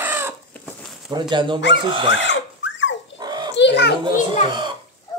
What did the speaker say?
برو گندم بیا سوت کن. گندم بیا سوت کن.